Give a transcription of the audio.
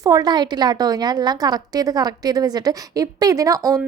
Fold ആയിട്ടില്ല കേട്ടോ. ഞാൻ എല്ലാം കറക്റ്റ് ചെയ്ത് വെച്ചിട്ട് ഇപ്പം ഇതിനെ.